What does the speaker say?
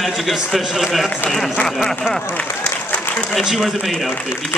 Magic of special effects, ladies and gentlemen. And she wears a maid outfit. You